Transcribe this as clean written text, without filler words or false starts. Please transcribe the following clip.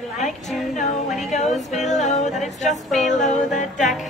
Like to know when he goes below that it's just below the deck.